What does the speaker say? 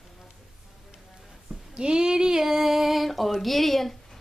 Gideon! Oh, Gideon.